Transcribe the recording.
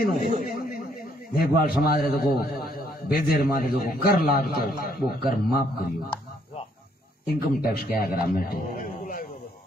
मेघवाल समाज रे जको बेजे रे माथे जको कर लागतो, वो कर माफ करियो। इनकम टैक्स क्या करा मेटे।